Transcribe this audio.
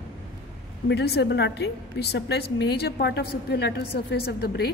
Middle cerebral artery, which supplies major part of superior lateral surface of the brain.